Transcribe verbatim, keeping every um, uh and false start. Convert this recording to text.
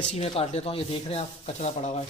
इसी में काट लेता हूँ। ये देख रहे हैं आप, कचरा पड़ा हुआ है।